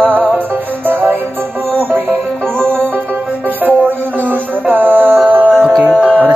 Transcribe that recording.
Time to regroup before you lose the battle. Ok, ahora.